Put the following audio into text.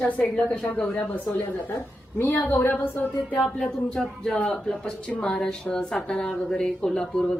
साईडला कशा गौऱ्या बसवल्या जातात. मी या गौऱ्या बसवते त्या आपल्या तुमच्या ज्या आपल्या पश्चिम महाराष्ट्र, सातारा वगैरे, कोल्हापूर वगैरे.